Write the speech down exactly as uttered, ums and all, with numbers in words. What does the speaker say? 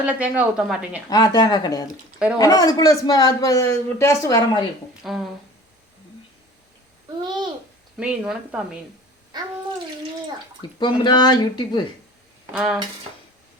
அதில் தேங்காய் ஊற்ற மாட்டீங்க? ஆ, தேங்காய் கிடையாது. வெறும். ஆனால் அதுக்குள்ளே ஸ்ம அது டேஸ்ட்டு வேறு மாதிரி இருக்கும். ம். மீன். மீன் உனக்கு தான் மீன். இப்போம்டா யூடியூப்பு. ஆ.